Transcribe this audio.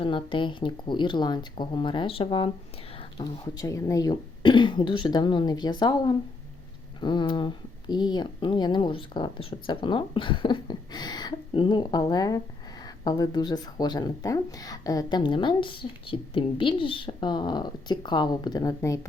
На техніку ірландського мережева, хоча я нею дуже давно не в'язала. І, ну, я не можу сказати, що це воно, ну, але дуже схоже на те. Тим не менш, чи тим більш цікаво буде над нею.